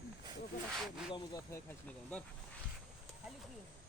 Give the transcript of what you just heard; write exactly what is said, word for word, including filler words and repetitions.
মোজা মোজা খেয়ে খাইস না কেন? ধর। খালি কি?